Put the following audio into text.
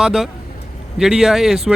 بعد جیہڑی ہے اس۔